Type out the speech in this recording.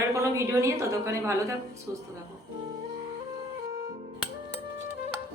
কোনো ভিডিও নিয়ে। ততক্ষণে ভালো থাকো, সুস্থ থাকো।